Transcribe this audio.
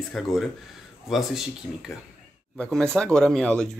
Agora vou assistir Química. Vai começar agora a minha aula de